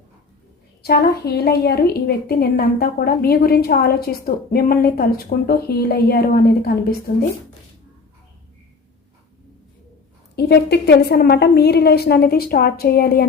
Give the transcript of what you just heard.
చాలా హీల్ అయ్యారు ఈ వ్యక్తి. నిన్నంతా కూడా మీ గురించి ఆలోచిస్తూ మిమ్మల్ని తలుచుకుంటూ హీల్ అయ్యారు అనేది కనిపిస్తుంది. ఈ వ్యక్తికి తెలుసు అనమాట మీ రిలేషన్ అనేది స్టార్ట్ చేయాలి.